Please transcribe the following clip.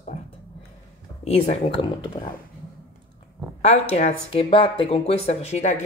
Parte. Isner comunque è molto bravo. Alcaraz che batte con questa facilità.